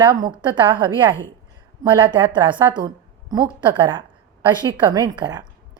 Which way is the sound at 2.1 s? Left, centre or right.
Right.